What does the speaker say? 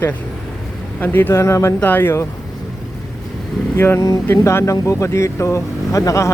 Andito na naman tayo. Yung tindahan ng buko dito, naka.